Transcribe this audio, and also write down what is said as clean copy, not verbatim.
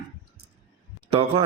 ต่อข้อ